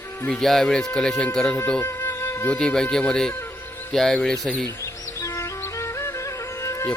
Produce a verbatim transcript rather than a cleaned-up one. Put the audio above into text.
मी ज्या वेळेस कलेक्शन करत होतो ज्योती बँकेमध्ये, त्यावेळेसही.